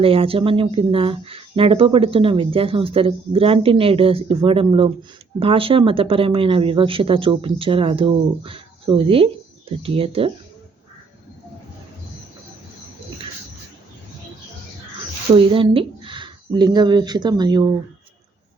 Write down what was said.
యాజమాన్యం కింద నడపబడుతున్న విద్యా సంస్థలకు grant in aid ఇవ్వడంలో భాషా మతపరమైన వివక్షత చూపించరాదు. సో ఇది 30th. So ఇదండి లింగ వివక్షత మరియు.